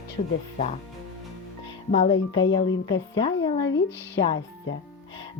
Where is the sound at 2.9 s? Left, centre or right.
Centre.